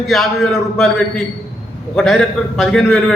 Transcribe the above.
50,000 రూపాయలు పెట్టి, ఒక డైరెక్టర్కి 15,000.